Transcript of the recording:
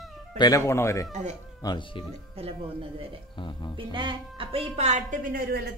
പെല പോണവരെ? അതെ. ശരി, പെല പോകുന്നത് വരെ. പിന്നെ അപ്പൊ ഈ പാട്ട് പിന്നെ ഒരു കൊല്ലം.